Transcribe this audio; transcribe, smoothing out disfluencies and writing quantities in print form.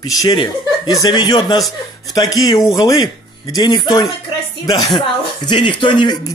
Пещере и заведет нас в такие углы, где никто, да, где никто не.